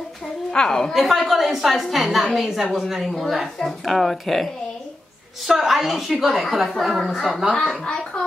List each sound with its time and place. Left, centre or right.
0.5 s a woman's voice: centre
0.9 s a woman's voice: centre
5.5 s a woman's voice: centre
7.8 s speech: centre